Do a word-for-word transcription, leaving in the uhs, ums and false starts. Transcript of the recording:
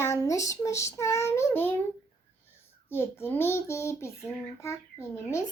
Yanlışmış tahminim. Yedi miydi bizim tahminimiz?